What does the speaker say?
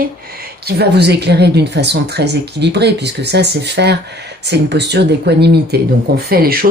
qui va vous éclairer d'une façon très équilibrée, puisque ça, c'est une posture d'équanimité. Donc on fait les choses.